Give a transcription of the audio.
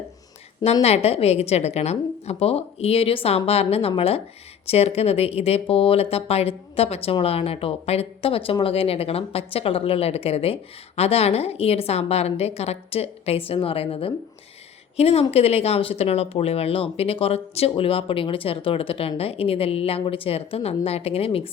നന്നായിട്ട് വേവിച്ചെടുക്കണം. അപ്പോൾ ഈ ഒരു സാമ്പാറിന് നമ്മൾ ചേർക്കുന്നത് ഇതേപോലത്തെ പഴുത്ത പച്ചമുളകാണ് കേട്ടോ. പഴുത്ത പച്ചമുളക് തന്നെ എടുക്കണം, പച്ച കളറിലുള്ള എടുക്കരുത്. അതാണ് ഈ ഒരു സാമ്പാറിന്റെ കറക്റ്റ് ടേസ്റ്റ് എന്ന് പറയുന്നത്. ഇനി നമുക്കിതിലേക്ക് ആവശ്യത്തിനുള്ള പുളിവെള്ളവും പിന്നെ കുറച്ച് ഉലുവാപ്പൊടിയും കൂടി ചേർത്ത് കൊടുത്തിട്ടുണ്ട്. ഇനി ഇതെല്ലാം കൂടി ചേർത്ത് നന്നായിട്ടിങ്ങനെ മിക്സ്.